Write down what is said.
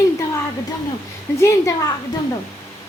Jin tawa ka dum dum, jin tawa ka dum dum.